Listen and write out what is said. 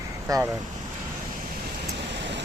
Cara.